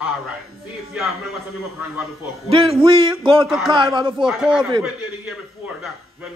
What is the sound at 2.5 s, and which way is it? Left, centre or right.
Speech, centre.